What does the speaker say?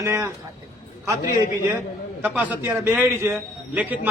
અને ખાતરી આપી છે. તપાસ અત્યારે બેહાડી છે, લેખિતમાં.